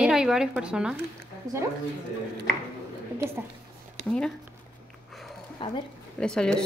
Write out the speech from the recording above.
Mira, hay varios personajes. ¿En serio? Aquí está. Mira. A ver. Le salió.